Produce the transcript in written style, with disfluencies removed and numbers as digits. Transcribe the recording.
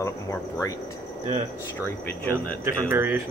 Lot more bright stripage on that different tail. Variation.